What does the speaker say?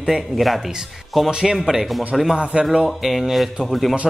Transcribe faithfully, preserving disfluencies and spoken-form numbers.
Gratis. Como siempre, como solimos hacerlo en estos últimos